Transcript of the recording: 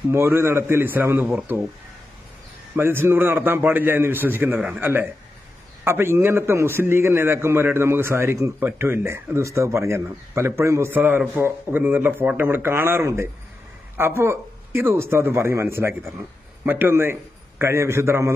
മൗലൂദ് നടത്തിയാൽ ഇസ്ലാമെന്ന് പുറത്തു പോകും, മജ്ലിസുന്നൂർ നടത്താൻ പാടില്ല എന്ന് വിശ്വസിക്കുന്നവരാണ് അല്ലേ? അപ്പൊ ഇങ്ങനത്തെ മുസ്ലിം ലീഗ് നേതാക്കന്മാരായിട്ട് നമുക്ക് സഹകരിക്കാൻ പറ്റുമില്ലേ? അത് ഉസ്താദ് പറഞ്ഞു തരണം. പലപ്പോഴും ഉസ്താദ് അവരൊപ്പം ഒക്കെ നിന്നിട്ടുള്ള ഫോട്ടോ നമ്മൾ കാണാറുണ്ട്. അപ്പോൾ ഇത് ഉസ്താദ് പറഞ്ഞ് മനസ്സിലാക്കി തരണം. മറ്റൊന്ന്, കഴിഞ്ഞ വിശുദ്ധ റമദാൻ.